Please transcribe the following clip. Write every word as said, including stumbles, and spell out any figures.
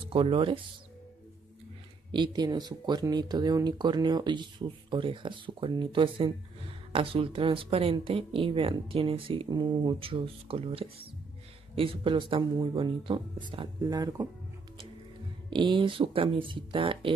Colores. Y tiene su cuernito de unicornio y sus orejas. Su cuernito es en azul transparente y vean, tiene así muchos colores. Y su pelo está muy bonito, está largo. Y su camisita.